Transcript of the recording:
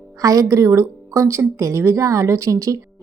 హయగ్రీవుడు కొంచెం తెలివిగా ఆలోచించి.